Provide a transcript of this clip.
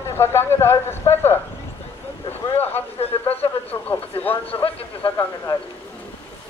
Die Vergangenheit ist besser. Früher hatten wir eine bessere Zukunft. Sie wollen zurück in die Vergangenheit.